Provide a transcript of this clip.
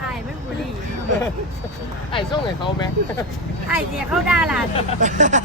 ไอ้มันบุหรี่ ไอ้ส่งให้เขาไหม ไอ้เสียเขาด่าล่ะ